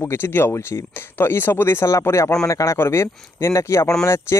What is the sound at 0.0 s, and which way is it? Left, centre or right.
Speech, left.